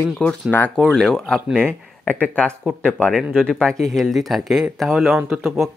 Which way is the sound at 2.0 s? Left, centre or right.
Left.